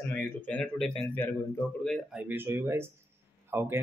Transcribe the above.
My YouTube channel. Today friends, we are going to upload guys. I will show you guys how can